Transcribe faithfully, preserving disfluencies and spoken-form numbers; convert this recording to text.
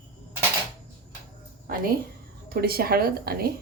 आणि थोडीशी हळद आणि.